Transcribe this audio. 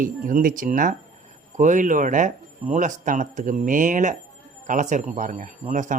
இருந்துச்சுன்னா கோயிலோட மூலஸ்தானத்துக்கு மேலே கலசம் இருக்கும் பாருங்கள். மூலஸ்தானம்.